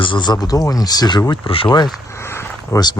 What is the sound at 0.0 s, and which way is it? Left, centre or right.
Speech, left.